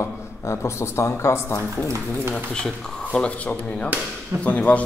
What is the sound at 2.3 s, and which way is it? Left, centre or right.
A man's voice, centre.